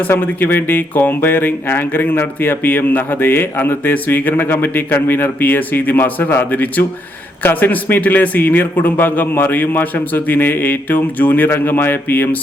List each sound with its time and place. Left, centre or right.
0.1 s speech: left